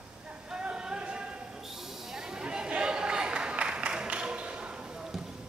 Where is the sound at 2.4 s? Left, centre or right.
Centre.